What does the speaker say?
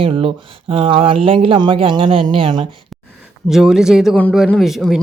ഉള്ളൂ. അല്ലെങ്കിൽ അമ്മയ്ക്ക് അങ്ങനെ തന്നെയാണ്. ജോലി ചെയ്ത് കൊണ്ടുവരുന്ന.